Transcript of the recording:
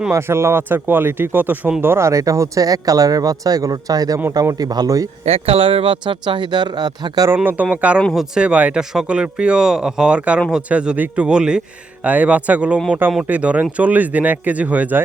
মাশাআল্লাহ, বাচ্চার কোয়ালিটি কত সুন্দর। আর এটা হচ্ছে এক কালারের বাচ্চা, এগুলোর চাহিদা মোটামুটি ভালোই। এক কালারের বাচ্চার চাহিদার থাকার অন্যতম কারণ হচ্ছে, বা এটা সকলের প্রিয় হওয়ার কারণ হচ্ছে, যদি একটু বলি, এই বাচ্চাগুলো মোটামুটি ধরেন 40 দিনে 1 কেজি হয়ে যায়।